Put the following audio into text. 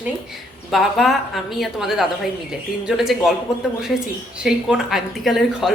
নেই। বাবা, আমি আর তোমাদের দাদাভাই মিলে তিনজনে যে গল্প করতে বসেছি, সেই কোন আগদিকালের গল্প।